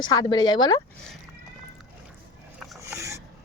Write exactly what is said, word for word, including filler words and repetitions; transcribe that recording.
স্বাদ বেড়ে যায় বলো।